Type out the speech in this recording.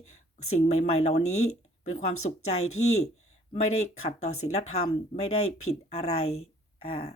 สิ่งใหม่ๆเหล่านี้เป็นความสุขใจที่ไม่ได้ขัดต่อศีลธรรมไม่ได้ผิดอะไร